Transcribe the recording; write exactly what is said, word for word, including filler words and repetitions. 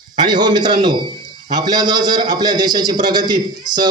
आणि हो मित्रांनो, आपल्याला जर आपल्या देशाची प्रगतीत सह.